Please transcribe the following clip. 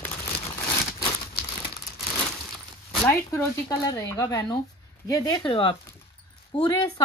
Light फिरोजी colour रहेगा बहनों, ये देख रहे हो आप, पूरे।